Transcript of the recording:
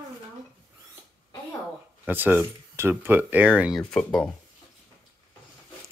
I don't know. Ew. That's to put air in your football.